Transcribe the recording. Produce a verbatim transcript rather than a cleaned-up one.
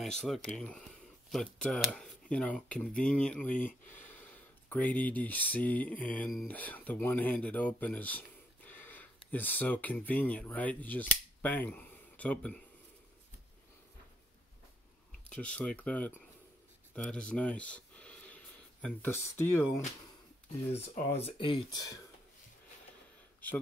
Nice looking, but uh, you know, conveniently great E D C, and the one-handed open is is so convenient, right? You just bang, it's open. Just like that. That is nice. And the steel is A U S eight. So